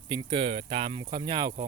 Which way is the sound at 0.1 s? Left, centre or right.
Centre.